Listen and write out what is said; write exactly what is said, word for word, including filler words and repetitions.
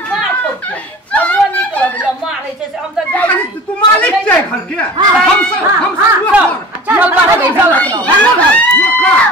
मार खौ के हमरो नीक लगैया मारै छै से हम तऽ जाइ छी। तू मालिक छै घर के, हम सब हम सब चल चल चल।